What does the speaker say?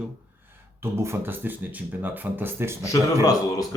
То був фантастичний чемпіонат, фантастична Що тебе картина. вразило? Розкажи.